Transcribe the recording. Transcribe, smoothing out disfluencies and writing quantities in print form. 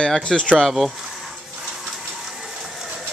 Axis travel.